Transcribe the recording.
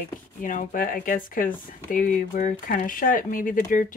But I guess because they were kind of shut, maybe the dirt